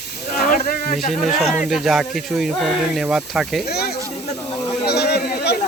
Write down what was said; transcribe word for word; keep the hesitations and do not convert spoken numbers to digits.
মেশিনের সম্বন্ধে যা কিছু ইনফরমেশন নেওয়ার থাকে।